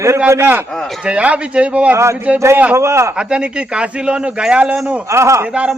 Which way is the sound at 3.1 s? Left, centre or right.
Right.